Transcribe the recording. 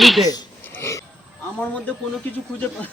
আমার মধ্যে কোনো কিছু খুঁজে।